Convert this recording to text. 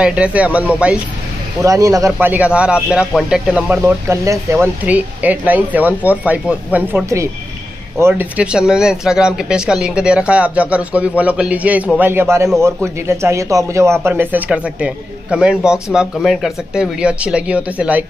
Address है अमन mobile, पुरानी नगर पालिका धार। आप मेरा contact number note कर लें, 7389745143। और डिस्क्रिप्शन में मैंने इंस्टाग्राम के पेज का लिंक दे रखा है, आप जाकर उसको भी फॉलो कर लीजिए। इस मोबाइल के बारे में और कुछ डिटेल चाहिए तो आप मुझे वहाँ पर मैसेज कर सकते हैं, कमेंट बॉक्स में आप कमेंट कर सकते हैं। वीडियो अच्छी लगी हो तो इसे लाइक।